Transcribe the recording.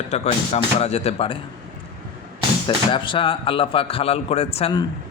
টাকা ইনকাম করা যেতে পারে। তাই ব্যবসা আল্লাহ পাক হালাল করেছেন।